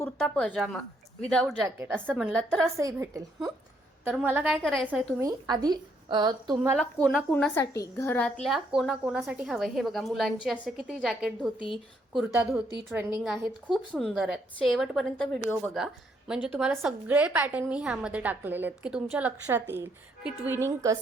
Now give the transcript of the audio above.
कुर्ता पजामा without jacket असं म्हणलं तर असंही भेटेल. तर मला काय करायचं आहे, तुम्ही आधी तुम्हाला कोणाकोणासाठी, घरातल्या कोणाकोणासाठी हवं आहे हे बघा. मुलांचे असे किती जॅकेट धोती, कुर्ता धोती ट्रेंडिंग आहेत, खूप सुंदर आहेत. शेवटपर्यंत व्हिडिओ बघा, म्हणजे तुम्हाला सगळे पॅटर्न मी ह्यामध्ये टाकलेले आहेत की तुमच्या लक्षात येईल की ट्विनिंग कसं.